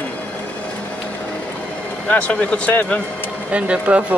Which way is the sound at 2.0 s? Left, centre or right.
Left.